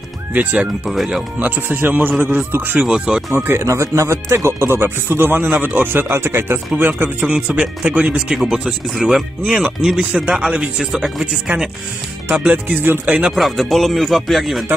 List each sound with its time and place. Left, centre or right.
0.3 s speech: right
0.8 s speech: centre
1.4 s speech: right
2.9 s speech: centre
3.3 s speech: right; by 8.4 s centre
8.4 s speech: centre; by 13.1 s right
13.3 s speech: centre